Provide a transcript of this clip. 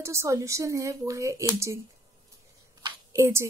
जो सॉल्यूशन है वो है एजिंग। एजिंग।